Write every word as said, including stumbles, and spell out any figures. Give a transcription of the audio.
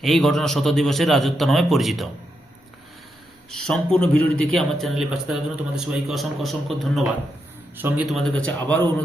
এই ঘটনা শত দিবসের রাজত্ব নামে পরিচিত। সম্পূর্ণ ভিডিওটি দেখে আমার চ্যানেলে পাশে থাকার জন্য তোমাদের সবাইকে অসংখ্য অসংখ্য ধন্যবাদ। সঙ্গে তোমাদের কাছে আবারও অনুরোধ।